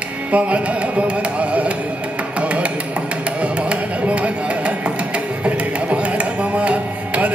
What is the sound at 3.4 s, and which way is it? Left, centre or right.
Carnatic music, right.